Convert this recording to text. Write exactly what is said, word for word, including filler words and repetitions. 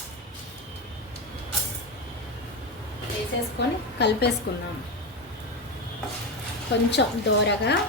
వేసేసుకొని కలిపేసుకున్నాం. కొంచెం దోరగా.